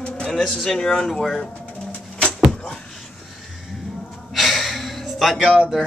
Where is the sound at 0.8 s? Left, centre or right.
Centre.